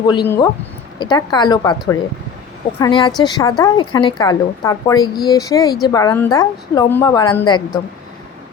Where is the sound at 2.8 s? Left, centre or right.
Centre.